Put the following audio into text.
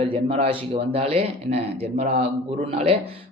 ஜென்மராசிக்கு வந்தாலே என்ன, குருனாலே.